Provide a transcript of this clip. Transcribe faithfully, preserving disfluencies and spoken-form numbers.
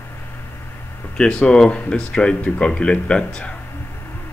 Okay, so let's try to calculate that.